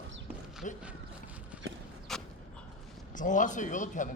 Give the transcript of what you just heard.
좋았어요. 이렇게 하는.